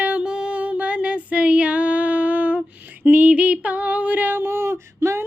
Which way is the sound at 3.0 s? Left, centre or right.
Right.